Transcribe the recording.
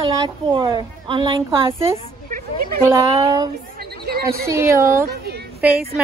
A lot for online classes. Gloves, a shield, face mask.